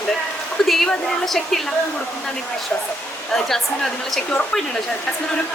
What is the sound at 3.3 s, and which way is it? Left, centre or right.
Speech, centre.